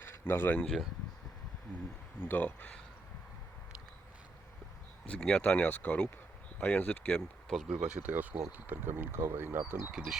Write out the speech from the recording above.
Narzędzie do zgniatania skorup, a języczkiem pozbywa się tej osłonki pergaminkowej na tym. Kiedyś.